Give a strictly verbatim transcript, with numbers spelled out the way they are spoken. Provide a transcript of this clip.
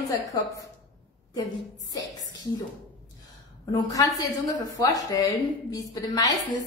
Unser Kopf, der wiegt sechs Kilo. Und nun kannst du dir jetzt ungefähr vorstellen, wie es bei den meisten ist.